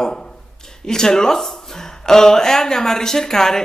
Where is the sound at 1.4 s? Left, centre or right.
Centre.